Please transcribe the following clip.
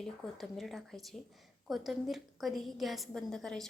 कोथिंबीर टाकायची. कोथिंबीर कधीही गॅस बंद करायच्या.